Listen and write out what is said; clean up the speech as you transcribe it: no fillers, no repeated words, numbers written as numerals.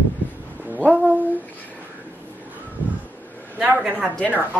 What? Now we're going to have dinner.